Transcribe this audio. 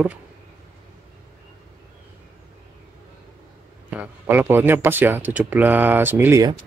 Nah, kepala bautnya pas ya, 17 mili ya.